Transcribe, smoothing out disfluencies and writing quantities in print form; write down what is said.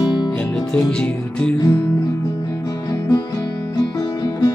And the things you do.